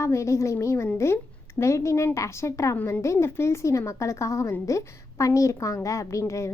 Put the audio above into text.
வேலைகளையுமே வந்து வெல்டினன்ட் அஷட்ராம் வந்து இந்த ஃபில்ஸ் இன மக்களுக்காக வந்து பண்ணியிருக்காங்க அப்படின்றது.